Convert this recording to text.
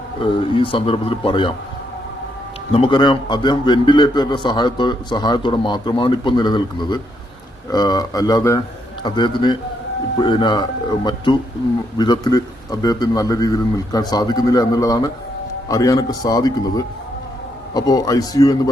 ഈ സന്ദർഭത്തിൽ പറയാം. നമുക്കറിയാം, അദ്ദേഹം വെന്റിലേറ്ററിന്റെ സഹായത്തോടെ മാത്രമാണ് ഇപ്പം നിലനിൽക്കുന്നത്. അല്ലാതെ അദ്ദേഹത്തിന് പിന്നെ മറ്റു വിധത്തിൽ അദ്ദേഹത്തിന് നല്ല രീതിയിൽ നിൽക്കാൻ സാധിക്കുന്നില്ല എന്നുള്ളതാണ് അറിയാനൊക്കെ സാധിക്കുന്നത്. അപ്പോൾ ICU എന്ന്